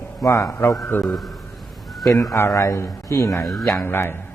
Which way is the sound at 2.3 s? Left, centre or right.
Left.